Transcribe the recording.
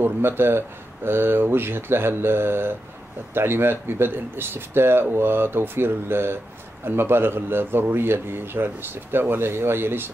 متى وجهت لها التعليمات ببدء الاستفتاء وتوفير المبالغ الضرورية لإجراء الاستفتاء، وهي ليست.